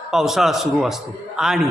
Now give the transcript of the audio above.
पावसाळा सुरू असतो आणि.